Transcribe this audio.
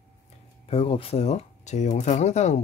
별거 없어요. 제 영상 항상.